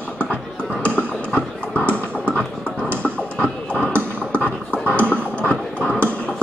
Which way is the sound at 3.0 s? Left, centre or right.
Left.